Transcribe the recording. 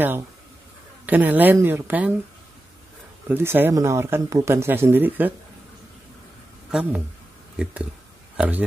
Can I lend your pen? Berarti saya menawarkan pulpen saya sendiri ke kamu. Gitu. Harusnya.